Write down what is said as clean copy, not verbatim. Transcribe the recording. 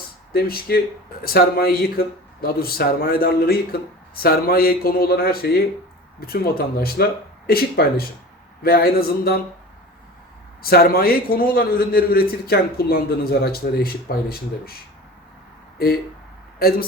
Demiş ki sermayeyi yıkın, daha doğrusu sermayedarları yıkın. Sermayeye konu olan her şeyi bütün vatandaşla eşit paylaşın. Veya en azından sermayeye konu olan ürünleri üretirken kullandığınız araçları eşit paylaşın demiş. Adam